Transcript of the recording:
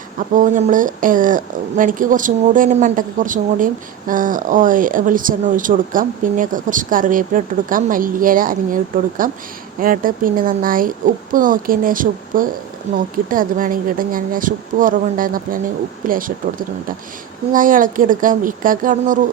അപ്പോൾ നമ്മൾ വേണമെങ്കിൽ കുറച്ചും കൂടി അതിന്റെ മണ്ടയ്ക്ക് കുറച്ചും കൂടിയും വെളിച്ചെണ്ണ ഒഴിച്ച് കൊടുക്കാം. പിന്നെ കുറച്ച് കറിവേപ്പില ഇട്ട് കൊടുക്കാം. മല്ലിയില അരിഞ്ഞ് ഇട്ട് കൊടുക്കാം. എന്നിട്ട് പിന്നെ നന്നായി ഉപ്പ് നോക്കിയതിന് ശേഷം ഉപ്പ് നോക്കിയിട്ട് അത് വേണമെങ്കിൽ ഇടാം. ഞാൻ ലേശം ഉപ്പ് കുറവുണ്ടായിരുന്നു, അപ്പോൾ ഞാൻ ഉപ്പ് ലേശം ഇട്ട് കൊടുത്തിട്ടുണ്ട് കേട്ടോ. നന്നായി ഇളക്കിയെടുക്കാം. ഇക്കാക്ക് അവിടെ നിന്ന്.